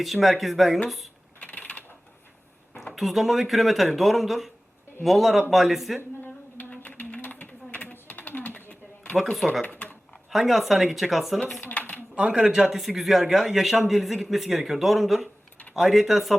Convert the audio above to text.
İletişim Merkezi, ben Yunus. Tuzlama ve küreme talebi doğru mudur? Molla Arap Mahallesi, Vakıf Sokak. Hangi hastaneye gidecek hastanız? Ankara Caddesi güzergahı Yaşam Diyaliz'e gitmesi gerekiyor. Doğru mudur? Ayrıyeten sabah